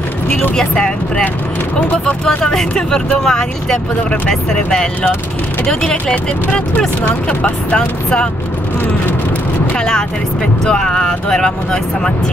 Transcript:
Diluvia sempre. Comunque fortunatamente per domani il tempo dovrebbe essere bello e devo dire che le temperature sono anche abbastanza calate rispetto a dove eravamo noi stamattina.